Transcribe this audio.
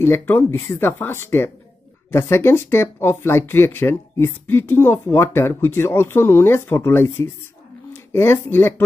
Electron. This is the first step. The second step of light reaction is splitting of water, which is also known as photolysis. As electron